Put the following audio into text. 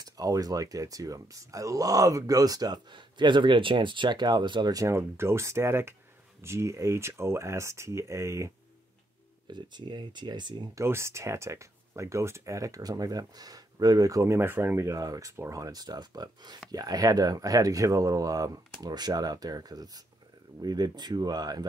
Always liked it too. I love ghost stuff. If you guys ever get a chance, check out this other channel, Ghostatic, Ghosta. Is it Tatic? Ghostatic, like Ghost Attic or something like that. Really, really cool. Me and my friend, we explore haunted stuff. But yeah, I had to give a little shout out there because we did two.